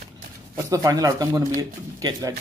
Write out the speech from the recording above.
What's the final outcome going to be? Get like.